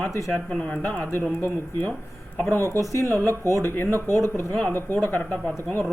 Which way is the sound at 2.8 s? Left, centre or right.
Left.